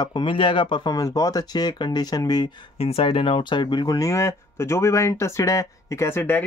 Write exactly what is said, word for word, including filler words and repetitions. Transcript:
आपको मिल जाएगा। परफॉर्मेंस बहुत अच्छी है, कंडीशन भी inside and outside बिल्कुल न्यू है। तो जो भी भाई इंटरेस्टेड है ये कैसे डेक।